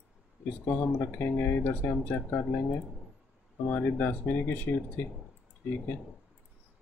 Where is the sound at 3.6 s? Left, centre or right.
Left.